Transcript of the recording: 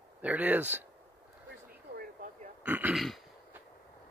There it is. There's an eagle right above you.